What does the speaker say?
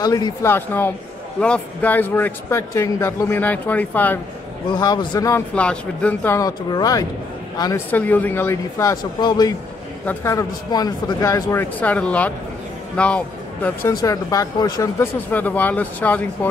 LED flash. Now, a lot of guys were expecting that Lumia 925 will have a xenon flash, which didn't turn out to be right, and it's still using LED flash. So probably that's kind of disappointing for the guys who were excited a lot. Now, the sensor at the back portion, this is where the wireless charging port.